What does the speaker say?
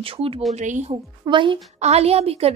झूठ बोल रही हूँ। वहीं आलिया भी कर